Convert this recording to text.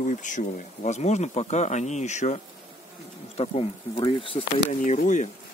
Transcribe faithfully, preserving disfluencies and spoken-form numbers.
Пчелы. Возможно, пока они еще в таком в состоянии роя.